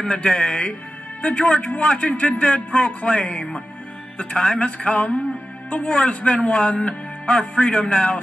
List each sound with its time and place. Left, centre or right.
0.0 s a man's voice: left
3.3 s a man's voice: centre